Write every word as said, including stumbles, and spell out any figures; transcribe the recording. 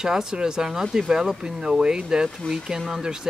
Shastras are not developed in a way that we can understand.